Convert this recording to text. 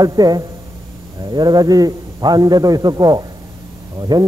할 때 여러 가지 반대도 있었고.